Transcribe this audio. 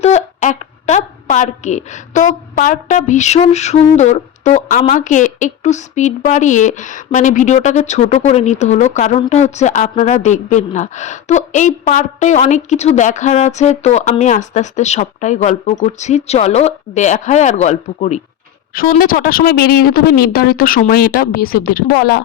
তো একটা পার্কে, তো পার্কটা ভীষণ সুন্দর। তো আমাকে একটু স্পিড বাড়িয়ে মানে ভিডিওটাকে ছোট করে নিতে হলো, কারণটা হচ্ছে আপনারা দেখবেন না। তো এই পার্কটায় অনেক কিছু দেখার আছে, তো আমি আস্তে আস্তে সবটাই গল্প করছি, চলো দেখাই আর গল্প করি। সন্ধ্যে 6টার সময় বেরিয়ে যেতে হবে, নির্ধারিত সময় এটা বিএসএফদের বলা।